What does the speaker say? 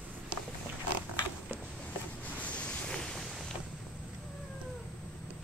(no speech)